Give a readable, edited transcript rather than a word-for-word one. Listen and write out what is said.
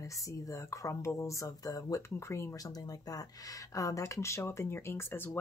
Of see the crumbles of the whipping cream or something like that. That can show up in your inks as well.